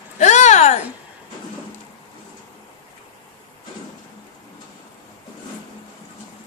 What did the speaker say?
Ugh.